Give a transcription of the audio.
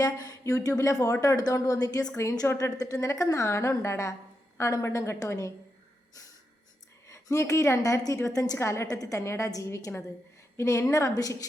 യൂട്യൂബിലെ ഫോട്ടോ എടുത്തുകൊണ്ട് വന്നിട്ട് സ്ക്രീൻഷോട്ട് എടുത്തിട്ട് നിനക്ക് നാണം ഉണ്ടാടാ ആണും പെണ്ണും കെട്ടോനെ? നീയൊക്കെ ഈ 2025 കാലഘട്ടത്തിൽ തന്നെയാടാ ജീവിക്കണത്. പിന്നെ എന്നെ റബ്ബ് ശിക്ഷ.